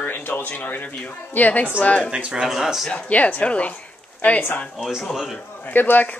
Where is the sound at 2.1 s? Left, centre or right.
Centre.